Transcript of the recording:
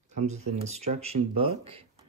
Comes with an instruction book.